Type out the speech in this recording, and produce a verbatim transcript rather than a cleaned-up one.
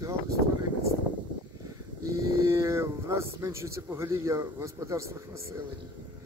Галузь тваринництва. І в нас зменшується поголів'я в господарствах населення.